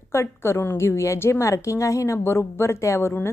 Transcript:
Cut करून घेऊया. जे मार्किंग आहे ना बरोबर त्यावरूनच.